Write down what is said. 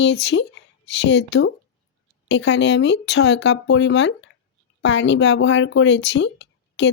নিয়েছি, সেহেতু এখানে আমি 6 কাপ পরিমাণ পানি ব্যবহার করেছি।